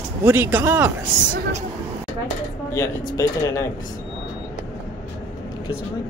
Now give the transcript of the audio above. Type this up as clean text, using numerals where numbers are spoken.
Woody Goss! Yeah, it's bacon and eggs. Because I like